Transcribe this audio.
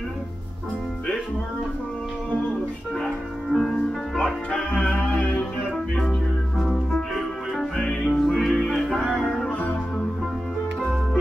This world full of strife. What kind of picture do we paint with our life?